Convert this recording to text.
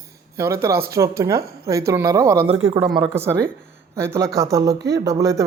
ఎవరైతే రాష్ట్ర వ్యాప్తంగా రైతులు ఉన్నారో వారందరికీ కూడా మరొకసారి రైతుల ఖాతాల్లోకి డబ్బులు అయితే.